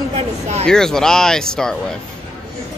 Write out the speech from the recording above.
Here's what I start with.